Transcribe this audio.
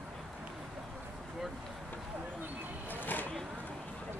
Jordan.